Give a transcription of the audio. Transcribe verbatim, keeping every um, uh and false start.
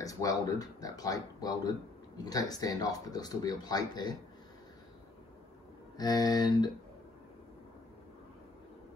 It's welded, that plate welded. You can take the stand off, but there'll still be a plate there. And